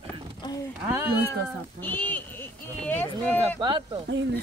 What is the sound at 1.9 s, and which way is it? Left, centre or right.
Speech, centre.